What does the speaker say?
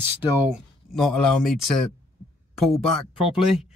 Still not allowing me to pull back properly.